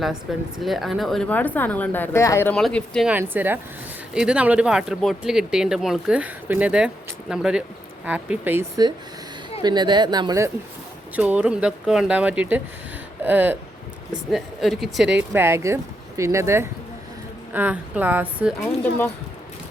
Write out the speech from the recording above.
Glass pencil, അങ്ങനെ ഒരുപാട് സാധനങ്ങളുണ്ടായിരുന്നു. ഐറമോളെ gift കാണിച്ചു തരാം. ഇത് നമ്മളൊരു വാട്ടർ ബോട്ടിൽ കിട്ടിയിട്ടുണ്ട് മോൾക്ക്. പിന്നെ ഇത് നമ്മുടെ ഒരു ഹാപ്പി ഫേസ്. പിന്നെ ഇത് നമ്മൾ ചോറും ഇതൊക്കെ കൊണ്ടാൻ പറ്റിയിട്ട് ഒരു ചെറിയ ബാഗ്. പിന്നെ ഇത് ഗ്ലാസ്. ആ ഉണ്ടമ്മ.